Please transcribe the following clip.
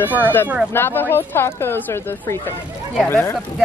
The Navajo tacos are the free thing. Yeah, that's the.